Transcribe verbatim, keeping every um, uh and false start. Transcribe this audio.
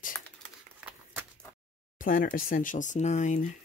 Planner Essentials nine.